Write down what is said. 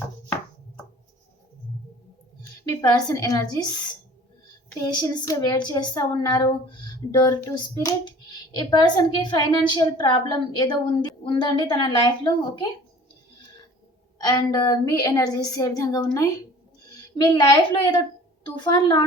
మీ person energies పేషెన్స్గా wait చేస్తూ ఉన్నారు. Door to spirit. ఈ పర్సన్కి ఫైనాన్షియల్ ప్రాబ్లం ఏదో ఉందండి తన లైఫ్లో. Okay, and me energies ఏ విధంగా ఉన్నాయి? మీ లైఫ్లో ఏదో తుఫాన్.